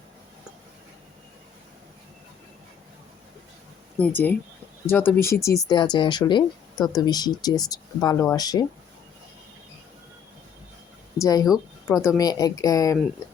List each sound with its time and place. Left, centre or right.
4.0 s speech: centre
11.2 s speech: centre